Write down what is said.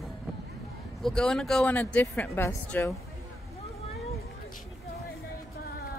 We're going to go on a different bus, Joe. No, I don't want to go on a bus.